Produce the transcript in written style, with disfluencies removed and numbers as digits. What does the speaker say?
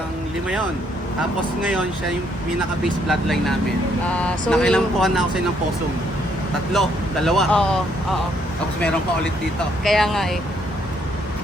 Lima yon. Tapos ngayon, siya yung pinaka-base bloodline namin. Ah, so Nakailang kuha na ako sa'yo ng possum. Tatlo, dalawa. Oo. Tapos meron pa ulit dito. Kaya nga eh.